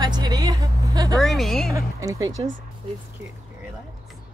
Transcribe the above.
My teddy. Roomy. Any features? These cute fairy lights.